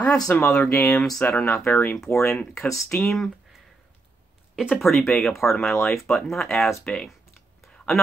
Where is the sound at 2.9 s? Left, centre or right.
Left.